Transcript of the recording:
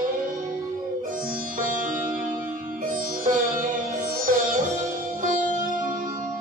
(no speech)